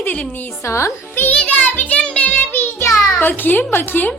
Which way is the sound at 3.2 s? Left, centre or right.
Left.